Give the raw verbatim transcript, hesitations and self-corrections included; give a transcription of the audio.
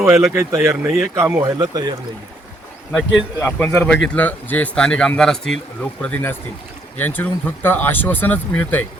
व्हायला काही तयार नाही आहे, काम व्हायला तयार नाही आहे. नक्कीच आपण जर बघितलं, जे स्थानिक आमदार असतील, लोकप्रतिनिधी असतील, यांच्याकडून फक्त आश्वासनच मिळतंय.